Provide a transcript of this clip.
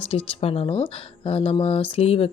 Stitch பண்ணணும். நம்ம ஸ்லீவுக்கு.